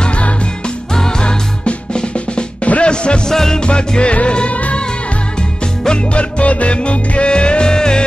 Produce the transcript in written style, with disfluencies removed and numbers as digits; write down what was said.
Fresa salvaje con cuerpo de mujer.